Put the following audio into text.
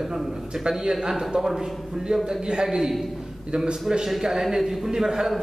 التقنية الآن تتطور كل يوم تلقي حاجة جديد. إذا مسؤول الشركة على أن في كل مرحلة.